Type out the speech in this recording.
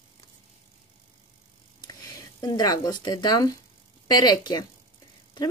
În dragoste, da? Pereche.